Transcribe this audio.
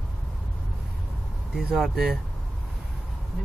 These are the